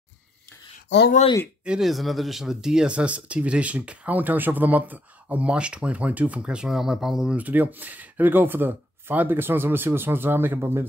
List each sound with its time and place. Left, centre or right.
1.8 s speech: centre; by 6.6 s right
6.6 s speech: centre
7.3 s speech: right